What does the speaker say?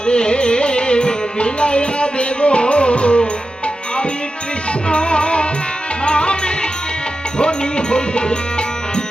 বিলাইয়া দেব। আমি কৃষ্ণ নামে ধনী হলে।